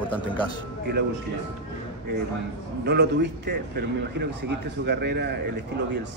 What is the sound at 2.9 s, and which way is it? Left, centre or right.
A man's voice, right.